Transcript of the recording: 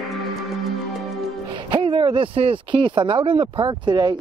Hey there, this is Keith. I'm out in the park today.